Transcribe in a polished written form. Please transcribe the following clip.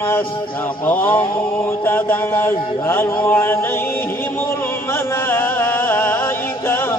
استقاموا تتنزل عليهم الملائكة.